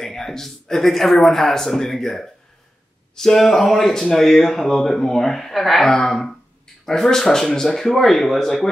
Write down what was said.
I think everyone has something to give. So I want to get to know you a little bit more. Okay. My first question is like, who are you, Liz? Like, what